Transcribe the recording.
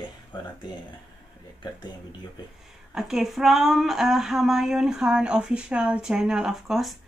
बनाते हैं, रिएक्ट करते हैं वीडियो पे। Okay, from Humayun Khan official channel, of course.